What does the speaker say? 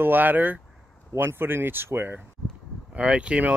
The ladder, 1 foot in each square. All right, Keemle,